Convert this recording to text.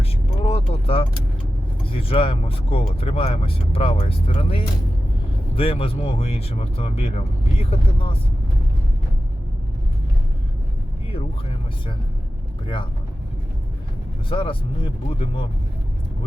Повороту та з'їжджаємо з кола. Тримаємося правої сторони, даємо змогу іншим автомобілям об'їхати нас і рухаємося прямо. Зараз ми будемо.